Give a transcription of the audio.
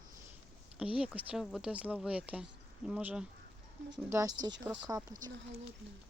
Її якось треба буде зловити. І може, вдасться їй прокапати. Она голодная.